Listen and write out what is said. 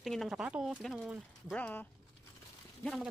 Tingin ng sapatos, ganun, bra. Yan ang maganda.